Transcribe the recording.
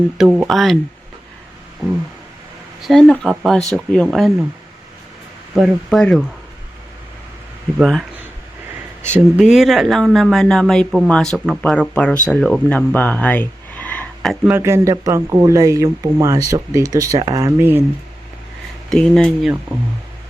Pintuan. Oh, saan nakapasok yung ano? Paru-paro. Diba? Sumbira lang naman na may pumasok na paru-paro sa loob ng bahay. At maganda pang kulay yung pumasok dito sa amin. Tingnan nyo, oh.